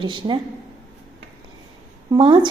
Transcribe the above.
Krishna. মাছ।